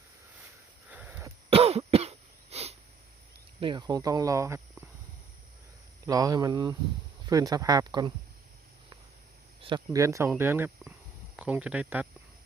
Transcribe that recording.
นี่ก็คงต้องรอครับ รอให้มันฟื้นสภาพก่อน สักเดือน 2 เดือนครับ คงจะได้ตัด